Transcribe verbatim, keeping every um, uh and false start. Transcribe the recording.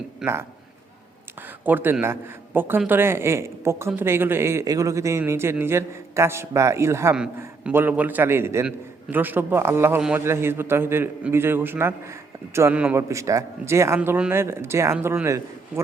না করতেন না। পক্ষান্তরে পক্ষান্তরে এগুলো এগুলোকে তিনি নিজের নিজের কাশ বা ইলহাম বলে বলে চালিয়ে দিতেন। দ্রষ্টব্য, আল্লাহর মর্যাদা, হিজবুত তাওহীদের বিজয় ঘোষণার চুয়ান্ন নম্বর পৃষ্ঠা। যে আন্দোলনের যে আন্দোলনের।